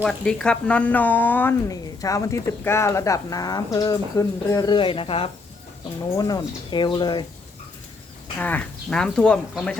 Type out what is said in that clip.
วัสดีครับนอนนอนนี่เช้าวันที่ 19 ระดับน้ำเพิ่มขึ้นเรื่อยๆนะครับ ตรงนู้นนู่นเอวเลย น้ำท่วมก็ไม่ใช่